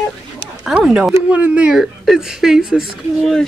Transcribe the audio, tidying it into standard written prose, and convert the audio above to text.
I don't know. The one in there, its face is squished.